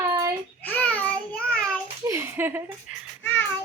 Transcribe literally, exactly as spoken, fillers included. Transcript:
Hi. Hi. Hi.